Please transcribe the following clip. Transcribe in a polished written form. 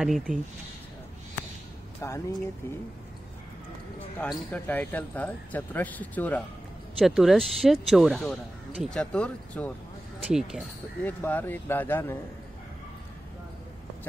कहानी थी? कहानी ये थी, उस कहानी का टाइटल था चतुरस्य चोरा। चतुरस्य चोरा। चोरा, ठीक। चतुर चोर। ठीक है। तो एक बार एक राजा ने